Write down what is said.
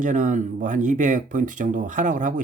현재는 뭐 한 200포인트 정도 하락을 하고.